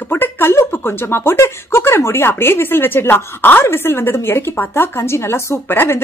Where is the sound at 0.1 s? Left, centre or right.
Left.